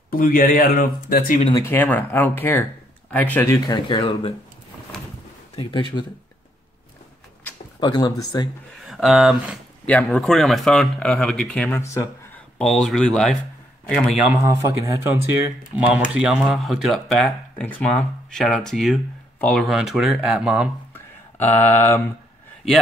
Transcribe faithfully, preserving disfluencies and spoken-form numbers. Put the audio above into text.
Blue Yeti. I don't know if that's even in the camera. I don't care. Actually, I do kind of care a little bit. Take a picture with it. Fucking love this thing. Um, yeah, I'm recording on my phone. I don't have a good camera, so balls really life. I got my Yamaha fucking headphones here. Mom works at Yamaha. Hooked it up fat. Thanks, Mom. Shout out to you. Follow her on Twitter, at Mom. Um, yeah.